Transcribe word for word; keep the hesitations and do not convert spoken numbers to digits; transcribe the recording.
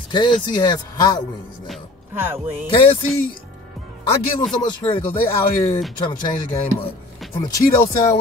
K F C has hot wings now. Hot wings. K F C, I give them so much credit because they out here trying to change the game up. From the Cheeto sandwich.